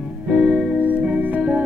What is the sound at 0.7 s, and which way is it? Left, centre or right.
Music, right.